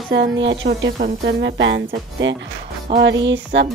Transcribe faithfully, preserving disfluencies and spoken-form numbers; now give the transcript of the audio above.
या छोटे फंक्शन में पहन सकते हैं। और ये सब।